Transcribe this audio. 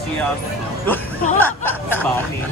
Spanish.